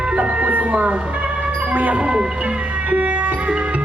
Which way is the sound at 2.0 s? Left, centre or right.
Right.